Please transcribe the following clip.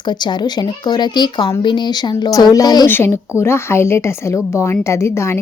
వచ్చారు. శనగకూరకి కాంబినేషన్లో సోలాలు శనగకూర హైలైట్, అసలు బాగుంటది. దాని.